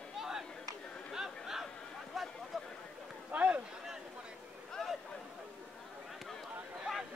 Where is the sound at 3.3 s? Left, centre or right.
Right.